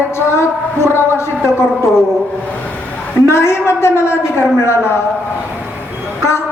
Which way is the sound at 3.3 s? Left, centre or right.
Left.